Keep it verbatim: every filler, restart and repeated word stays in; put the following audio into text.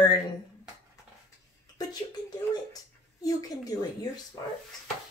But you can do it. You can do it. You're smart.